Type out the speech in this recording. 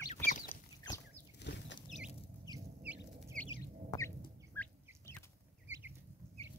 (no speech)